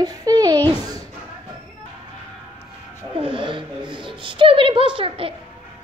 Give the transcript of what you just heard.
Face. Stupid imposter.